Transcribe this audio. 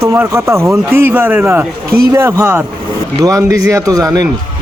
তোমার কথা হনতেই পারে না, কি ব্যাপার? দোয়ান দিছি এত জানেন।